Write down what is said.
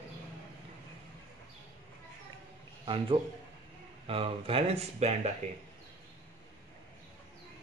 आणि जो valence band आहे.